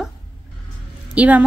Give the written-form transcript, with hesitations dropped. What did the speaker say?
Y vamos